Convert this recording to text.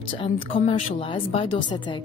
And commercialized by Docetek.